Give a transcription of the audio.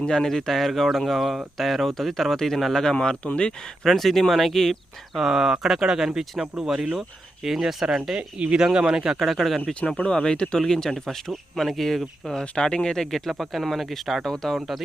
అనేది తయారవుతుంది. తర్వాత ఇది నల్లగా మారుతుంది. ఫ్రెండ్స్, ఇది మనకి అక్కడక్కడ కనిపించినప్పుడు వరిలో ఏం చేస్తారంటే ఈ విధంగా మనకి అక్కడక్కడ కనిపించినప్పుడు అవి అయితే తొలగించండి. ఫస్ట్ మనకి స్టార్టింగ్ అయితే గెట్ల పక్కన మనకి స్టార్ట్ అవుతూ ఉంటుంది.